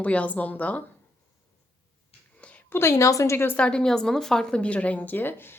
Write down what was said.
Bu yazmamda. Bu da yine az önce gösterdiğim yazmanın farklı bir rengi.